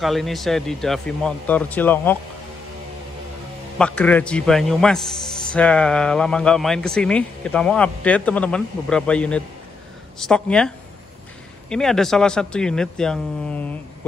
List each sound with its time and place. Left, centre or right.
0.0 s a man's voice: centre
3.7 s a man's voice: centre
11.7 s a man's voice: centre